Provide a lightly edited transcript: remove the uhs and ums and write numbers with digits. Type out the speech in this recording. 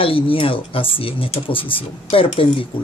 Alineado así en esta posición, perpendicular.